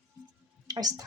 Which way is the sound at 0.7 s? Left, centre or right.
Right.